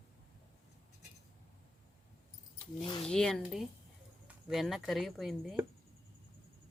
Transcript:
నెయ్యి అండి, వెన్న కరిగిపోయింది.